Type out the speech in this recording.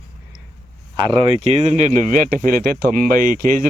60 కేజీలు నువ్వే అట్ట ఫీల్ అయితే 90 కేజీలు.